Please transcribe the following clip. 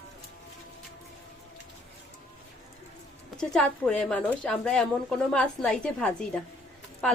হচ্ছে চাঁদপুরের মানুষ, আমরা এমন কোনো মাছ নাই যে ভাজি না।